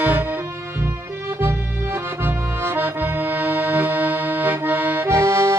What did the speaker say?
(no speech)